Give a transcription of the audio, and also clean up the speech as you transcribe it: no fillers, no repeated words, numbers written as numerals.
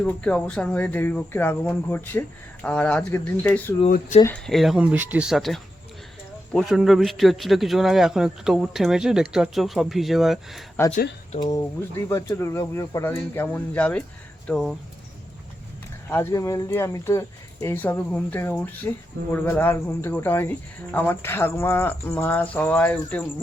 পক্ষের অবসান হয়ে দেবীপক্ষের আগমন ঘটছে। আর আজকের দিনটাই শুরু হচ্ছে এরকম বৃষ্টির সাথে। প্রচণ্ড বৃষ্টি হচ্ছিলো কিছুক্ষণ আগে, এখন একটু তবু থেমেছে। দেখতে পাচ্ছ সব ভিজে আছে। তো বুঝতেই পারছো দুর্গাপুজোর কটা দিন কেমন যাবে। তো আজকে মেনলি আমি তো এই সবে ঘুম থেকে উঠছি, ভোরবেলা আর ঘুম থেকে ওঠা হয়নি। আমার ঠাকুমা মা সবাই উঠে।